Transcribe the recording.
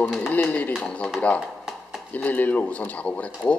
111이 정석이라 111로 우선 작업을 했고,